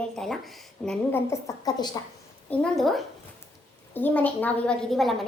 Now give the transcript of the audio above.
ಹೇಳ್ತಾ ಇಲ್ಲ, ನನಗಂತೂ ಸಖತ್ ಇಷ್ಟ. ಇನ್ನೊಂದು, ಈ ಮನೆ ನಾವು ಇವಾಗ ಇದೀವಲ್ಲ ಮನೆ.